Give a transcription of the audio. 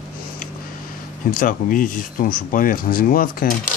Итак, убедитесь в том, что поверхность гладкая.